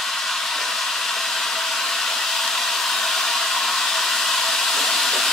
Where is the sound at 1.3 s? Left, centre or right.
Centre.